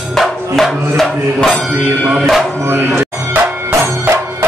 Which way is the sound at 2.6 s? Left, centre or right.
Right.